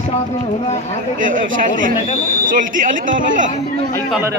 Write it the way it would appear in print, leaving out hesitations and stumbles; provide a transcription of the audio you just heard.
सोल्टी अलि तल ल। अलि तल।